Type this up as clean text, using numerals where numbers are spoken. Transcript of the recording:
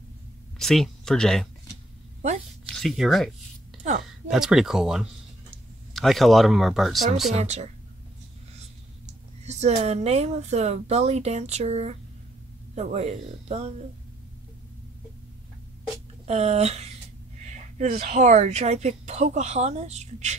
C for J. What? C, you're right. Oh. Yeah. That's a pretty cool one. I like how a lot of them are Bart Simpson. The answer. Is the name of the belly dancer? Wait, belly, this is hard. Should I pick Pocahontas or